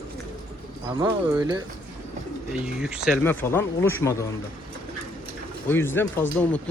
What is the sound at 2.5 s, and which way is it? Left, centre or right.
Speech, centre.